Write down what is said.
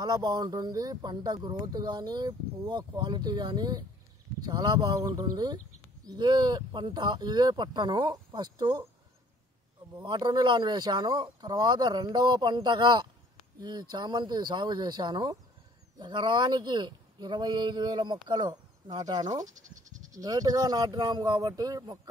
చాలా బాగుంటుంది. పంట గ్రోత్ కానీ పువ్వు క్వాలిటీ కానీ చాలా బాగుంటుంది. ఇదే పట్టను first water melon వేశాను. తర్వాత రెండవ పంటగా ఈ చామంతి సాగు చేశాను. ఎకరానికి 25,000 మొక్కలు నాటాను. లేటుగా నాటినాము కాబట్టి మొక్క.